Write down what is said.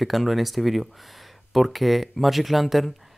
Explicando en este vídeo, porque Magic Lantern.